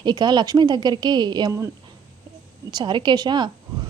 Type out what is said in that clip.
ఇక లక్ష్మి దగ్గరికి చారుకేశ.